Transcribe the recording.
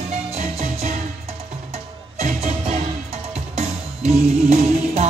你。